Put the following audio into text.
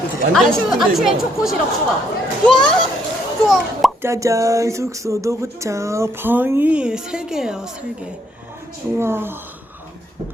아추 and 초코 시럽 추가. 좋아. 짜잔, 숙소 도착. 방이 3개야, 3개. 우와.